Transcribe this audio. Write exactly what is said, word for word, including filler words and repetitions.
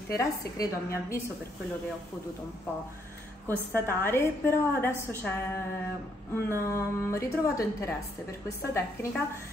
Interesse, credo, a mio avviso, per quello che ho potuto un po' constatare, però adesso c'è un, um, ritrovato interesse per questa tecnica.